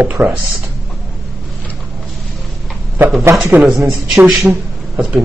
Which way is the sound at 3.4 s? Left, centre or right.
Centre.